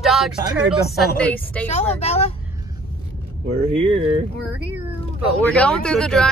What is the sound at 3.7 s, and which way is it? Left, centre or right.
Speech, right.